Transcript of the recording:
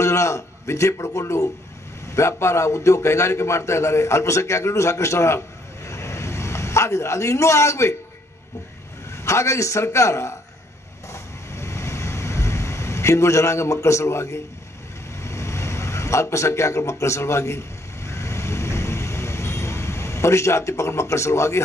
ಜನ ವಿದ್ಯೆ ಪಡ್ಕೊಂಡು ವ್ಯಾಪಾರ, ಉದ್ಯೋಗ, ಕೈಗಾರಿಕೆ ಮಾಡ್ತಾ ಇದ್ದಾರೆ. ಅಲ್ಪಸಂಖ್ಯಾತರು ಸಾಕಷ್ಟು ಜನ ಆಗಿದ್ದಾರೆ, ಅದು ಇನ್ನೂ ಆಗಬೇಕು. ಹಾಗಾಗಿ ಸರ್ಕಾರ ಹಿಂದೂ ಜನಾಂಗ ಮಕ್ಕಳ ಸಲುವಾಗಿ, ಅಲ್ಪಸಂಖ್ಯಾತರ ಮಕ್ಕಳ ಸಲುವಾಗಿ, ಪರಿಶಿಷ್ಟ ಜಾತಿ ಪಂಗಡ ಮಕ್ಕಳ ಸಲುವಾಗಿ.